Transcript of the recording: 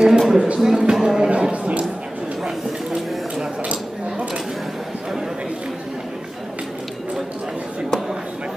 For 2 months ago.